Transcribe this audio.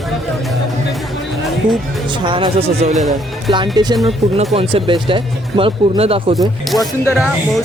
खूप छान असं सजवलेलं आहे. प्लांटेशन पूर्ण कॉन्सेप्ट बेस्ट आहे. तुम्हाला पूर्ण दाखवतोय. वसुंधरा.